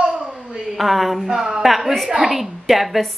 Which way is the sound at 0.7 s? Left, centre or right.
Centre.